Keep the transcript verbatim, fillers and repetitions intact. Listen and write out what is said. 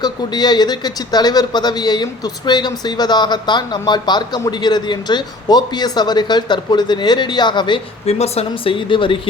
இருக்கக்கூடிய எதிர்க்கட்சி தலைவர் பதவியையும் துஷ்பிரயோகம் செய்வதாகத்தான் நம்மால் பார்க்க முடிகிறது என்று ஓபிஎஸ் அவர்கள் தற்பொழுது நேரடியாகவே விமர்சனம் செய்து வருகிறார்.